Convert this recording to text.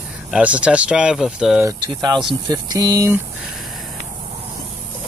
That's a test drive of the 2015.